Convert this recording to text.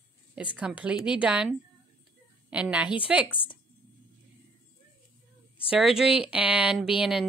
It's completely done. And now he's fixed. Surgery and being in